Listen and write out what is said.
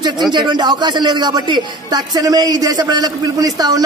చర్చించేటువంటి అవకాశం లేదు. కాబట్టి తక్షణమే ఈ దేశ ప్రజలకు పిలుపునిస్తా ఉన్నా.